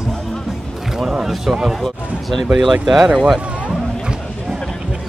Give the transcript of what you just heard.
Why not? Let's go have a look. Does anybody like that or what?